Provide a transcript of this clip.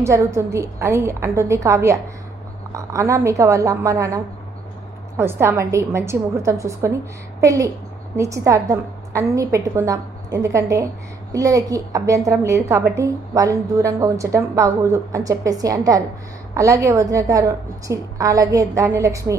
జరుగుతుంది అని అంటుంది కావ్య. అనామిక వాళ్ళ అమ్మ నాన్న వస్తామండి, మంచి ముహూర్తం చూసుకొని పెళ్ళి నిశ్చితార్థం అన్నీ పెట్టుకుందాం, ఎందుకంటే పిల్లలకి అభ్యంతరం లేదు కాబట్టి వాళ్ళని దూరంగా ఉంచటం బాగోదు అని చెప్పేసి అంటారు. అలాగే వదిన గారు, అలాగే ధాన్యలక్ష్మి.